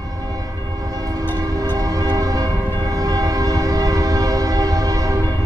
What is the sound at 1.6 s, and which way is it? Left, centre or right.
Train, right.